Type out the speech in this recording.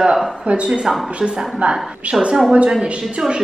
回去想不是散漫。首先我会觉得你是就是。